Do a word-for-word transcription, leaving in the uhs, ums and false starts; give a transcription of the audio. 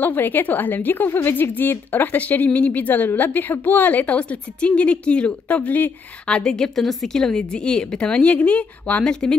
الله وبركاته، أهلا بيكم في فيديو جديد. رحت اشتري ميني بيتزا للولاد بيحبوها، لقيتها وصلت ستين جنيه كيلو. طب ليه؟ عديت جبت نص كيلو من الدقيق ب تمانية جنيه وعملت منه.